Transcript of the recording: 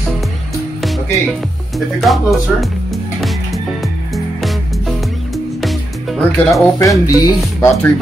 Okay, if you come closer, we're gonna open the battery.